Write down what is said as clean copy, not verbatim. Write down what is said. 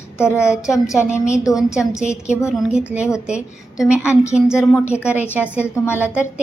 तर चमच्याने मी 2 चमचे इतके भरून घेतले होते. तुम्ही आणखीन जर मोठे करायचे असेल तुम्हाला तर ते.